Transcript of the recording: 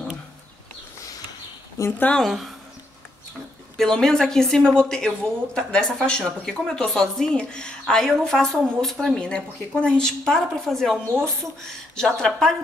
Então, pelo menos aqui em cima eu vou dar essa faxina, porque como eu tô sozinha, aí eu não faço almoço pra mim, né? Porque quando a gente para pra fazer almoço, já atrapalha.